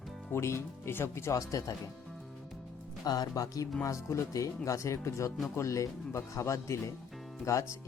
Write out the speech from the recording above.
কুড়ি এসব কিছু আসতে থাকে। আর বাকি মাসগুলোতে গাছের একটু যত্ন করলে বা খাবার দিলে গাছ।